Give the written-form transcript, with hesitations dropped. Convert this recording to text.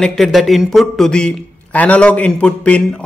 Connected that input to the analog input pin